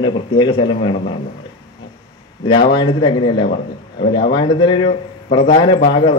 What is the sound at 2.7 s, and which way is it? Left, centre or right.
A man's voice, centre.